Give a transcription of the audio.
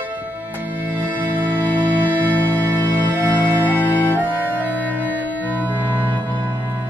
(no speech)